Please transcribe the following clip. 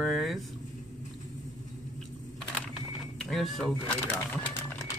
It is so good, y'all.